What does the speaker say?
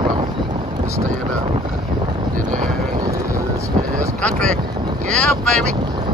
Just stand up. And there it is Miss Country. Yeah, baby.